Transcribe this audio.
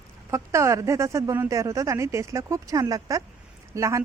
फक्त अर्ध्या तासात बनवून तयार होतात आणि टेस्टला खूप छान लागतात. लहान.